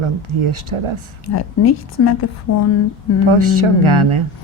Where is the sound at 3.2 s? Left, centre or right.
Right.